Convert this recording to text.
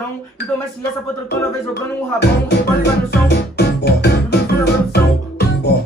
Então mexe essa potracona, vem jogando um rabão. Rebola e vai no chão. Tudo na produção.